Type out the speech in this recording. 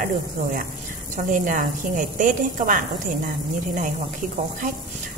Được rồi ạ. Cho nên là khi ngày Tết ấy, các bạn có thể làm như thế này, hoặc khi có khách.